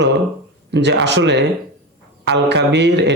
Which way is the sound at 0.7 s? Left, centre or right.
Right.